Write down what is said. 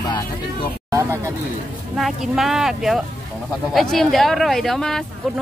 บาทถ้าเป็นตัวปลากระดี น่ากินมากเดี๋ยว ของนครสวรรค์ ไปชิมเดี๋ยวอร่อยเดี๋ยวมาอุดหนุน